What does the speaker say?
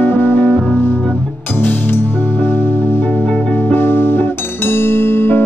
(no speech)